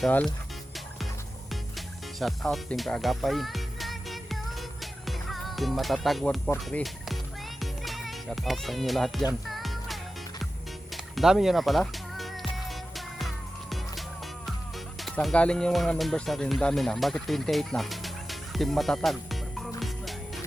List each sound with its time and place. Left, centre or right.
0.0 s speech: centre
2.1 s speech: centre
4.8 s music: centre
15.0 s speech: centre